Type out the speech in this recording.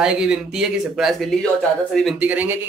भाई की विनती है कि सब्सक्राइब कर लीजिए और चाचा से भी विनती करेंगे कि।